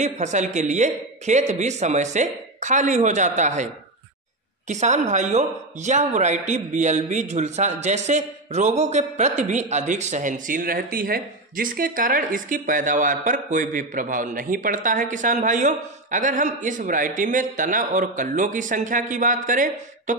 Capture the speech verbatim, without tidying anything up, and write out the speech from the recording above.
फसल के लिए खेत भी समय से खाली हो जाता है। किसान भाइयों, यह variety B L B, झुलसा जैसे रोगों के प्रति भी अधिक सहनशील रहती है, जिसके कारण इसकी पैदावार पर कोई भी प्रभाव नहीं पड़ता है। किसान भाइयों, अगर हम इस वैरायटी में तना और कल्लों की संख्या की बात करें तो।